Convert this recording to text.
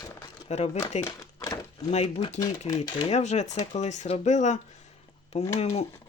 робити майбутні квіти. Я вже це колись робила, по-моєму,